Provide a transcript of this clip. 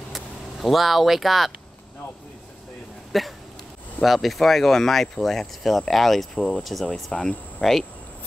Hello, wake up. No, please, just stay in there. Well, before I go in my pool, I have to fill up Allie's pool, which is always fun, right?